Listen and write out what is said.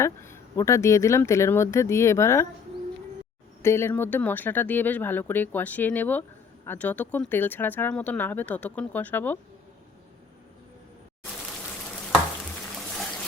ওটা দিয়ে দিলাম তেলের মধ্যে। দিয়ে এবার তেলের মধ্যে মশলাটা দিয়ে বেশ ভালো করে কষিয়ে নেব। আর যতক্ষণ তেল ছাড়া ছাড়ার মতো না হবে ততক্ষণ কষাবো।